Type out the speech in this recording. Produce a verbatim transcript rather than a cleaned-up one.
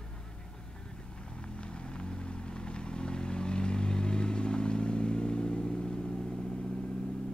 (no speech)